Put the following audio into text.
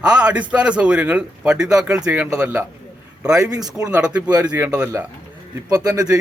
ആ അടിസ്ഥാന സൗകര്യങ്ങൾ പഠിതാക്കൾ ചെയ്യേണ്ടതല്ല, ഡ്രൈവിംഗ് സ്കൂൾ നടത്തിപ്പുകാർ ചെയ്യേണ്ടതല്ല. ഇപ്പം തന്നെ.